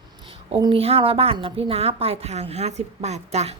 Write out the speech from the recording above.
องค์นี้500 บาทนะพี่นะปลายทาง50 บาทจ้ะ